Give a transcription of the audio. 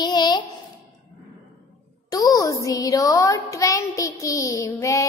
है 2 0 20 की।